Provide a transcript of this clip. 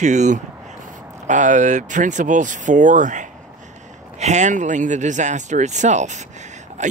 To principles for handling the disaster itself.